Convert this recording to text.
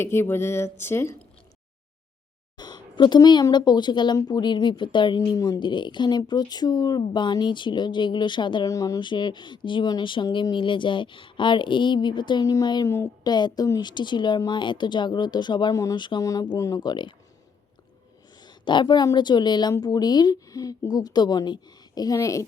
দেখেই বোঝা যাচ্ছে। প্রথমেই আমরা পৌঁছে গেলাম পুরীর বিপত্তারিণী মন্দিরে। এখানে প্রচুর বাণী ছিল যেগুলো সাধারণ মানুষের জীবনের সঙ্গে মিলে যায়। আর এই বিপত্তারিণী মায়ের মুখটা এত মিষ্টি ছিল আর মা এত জাগ্রত, সবার মনস্কামনা পূর্ণ করে। তারপর আমরা চলে এলাম পুরীর গুপ্তবনে। এখানে।